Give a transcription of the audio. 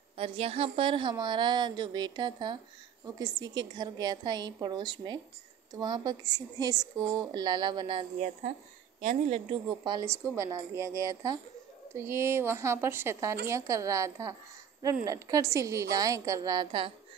और यहाँ पर हमारा जो बेटा था वो किसी के घर गया था यहीं पड़ोस में, तो वहाँ पर किसी ने इसको लाला बना दिया था, यानी लड्डू गोपाल इसको बना दिया गया था। तो ये वहाँ पर शैतानियाँ कर रहा था, मतलब नटखट सी लीलाएँ कर रहा था।